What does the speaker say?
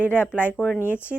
এটা অ্যাপ্লাই করে নিয়েছি।